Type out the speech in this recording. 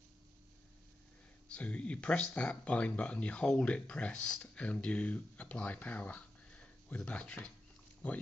So you press that bind button, you hold it pressed, and you apply power with a battery. What